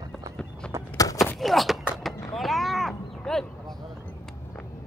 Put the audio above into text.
Bola! Good.